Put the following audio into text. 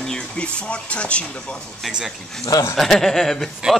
Before touching the bottle. Exactly. Before.